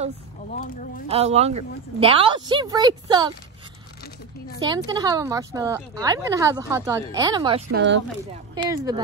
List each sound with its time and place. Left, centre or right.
0.5 s speech: left
1.0 s a woman's voice: centre
4.6 s a woman's voice: centre
7.7 s speech: right
8.6 s a woman's voice: centre